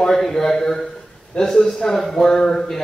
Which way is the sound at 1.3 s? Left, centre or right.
Left.